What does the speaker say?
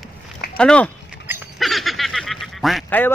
Ano? Kaya ba?